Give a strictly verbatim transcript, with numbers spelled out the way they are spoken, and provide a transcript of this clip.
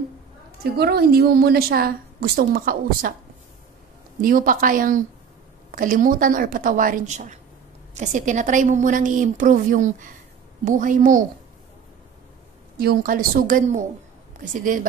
Siguro hindi mo muna siya gustong makausap. Hindi mo pa kayang kalimutan or patawarin siya. Kasi tinatry mo munang i-improve yung buhay mo, yung kalusugan mo. Kasi diba,